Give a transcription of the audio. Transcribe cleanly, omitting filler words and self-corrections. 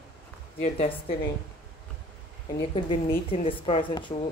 Your destiny. And you could be meeting this person through